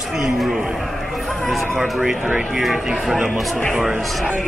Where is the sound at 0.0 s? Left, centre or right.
Centre.